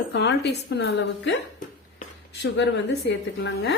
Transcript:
1/4 teaspoon அளவுக்கு sugar வந்து சேர்த்துக்கலாங்க.